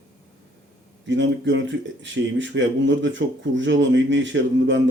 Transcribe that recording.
Dinamik görüntü şeymiş. Veya bunları da çok kurcalamayın. Ne işe yaradığını ben de